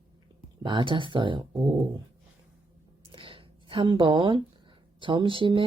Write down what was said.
맞았어요. 오. 3번 점심에.